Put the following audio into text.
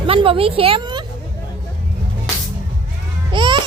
มันบ่มีเข็ม เอ้ย